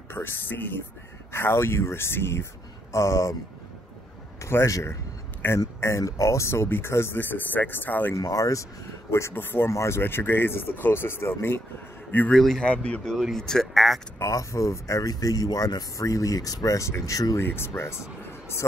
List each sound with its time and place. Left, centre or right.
0.1 s speech: left
4.4 s speech: left
5.4 s speech: left
5.8 s speech: left
8.2 s speech: left
9.1 s speech: left
9.7 s a man's voice: left
12.4 s speech: centre
14.1 s speech: left
17.4 s speech: left